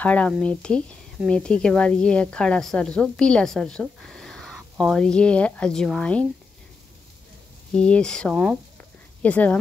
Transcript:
खड़ा मेथी, मेथी के बाद ये है खड़ा सरसों, पीला सरसों, और ये है अजवाइन, ये सौंफ, ये सब हम।